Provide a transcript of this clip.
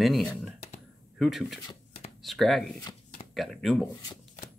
Minion, Hoot Hoot, Scraggy, got a Numel.